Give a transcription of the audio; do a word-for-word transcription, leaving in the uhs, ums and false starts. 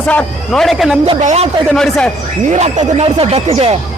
Sir, ನೋಡಕ್ಕೆ ನಮ್ಗೆ ಭಯ ಆಗ್ತಾ ಇದೆ ನೋಡಿ ಸರ್. ನೀರ್ ಆಗ್ತಾ ಇದೆ ನೋಡಿ ಸರ್ ಬಸ್ಸಿಗೆ.